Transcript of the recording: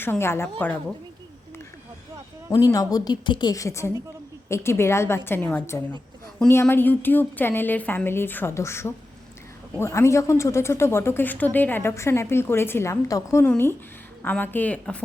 সঙ্গে আলাপ করাবো। উনি নবদ্বীপ থেকে এসেছেন একটি বেড়াল বাচ্চা নেওয়ার জন্য। উনি আমার ইউটিউব চ্যানেলের ফ্যামিলির সদস্য। আমি যখন ছোট ছোট বটকেষ্টদের অ্যাডপশন অ্যাপিল করেছিলাম তখন উনি আমাকে।